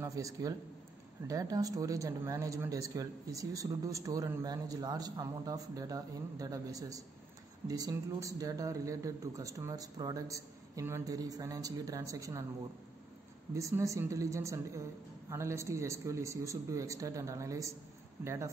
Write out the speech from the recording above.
Of SQL. Data storage and management SQL is used to store and manage large amount of data in databases. This includes data related to customers, products, inventory, financial transaction and more. Business intelligence and analytics SQL is used to extract and analyze data.